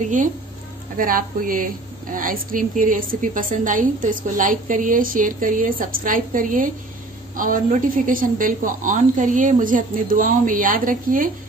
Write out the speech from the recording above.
ये अगर आपको ये आइसक्रीम की रेसिपी पसंद आई तो इसको लाइक करिए, शेयर करिए, सब्सक्राइब करिए और नोटिफिकेशन बेल को ऑन करिए। मुझे अपनी दुआओं में याद रखिए।